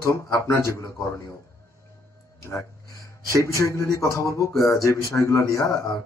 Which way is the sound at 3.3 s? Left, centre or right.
Left.